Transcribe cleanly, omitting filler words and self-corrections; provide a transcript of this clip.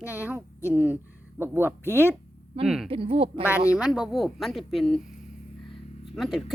ไงเฮากินบักบวบพิษ มันเป็นวูบไป บานนี้มันบ่วูบมันจะเป็น มันจะ